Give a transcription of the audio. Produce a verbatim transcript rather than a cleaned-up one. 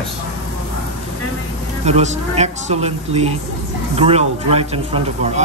That was excellently grilled right in front of our